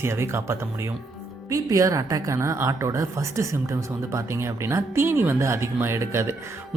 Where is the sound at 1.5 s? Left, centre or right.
Right.